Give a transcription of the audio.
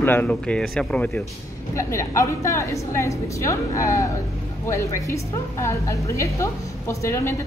Lo que se ha prometido. Mira, ahorita es la inscripción o el registro al proyecto. Posteriormente.